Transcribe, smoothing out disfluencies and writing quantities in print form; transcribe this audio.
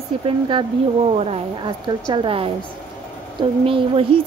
सिपेन का भी वो हो रहा है, आजकल चल रहा है, तो मैं वही।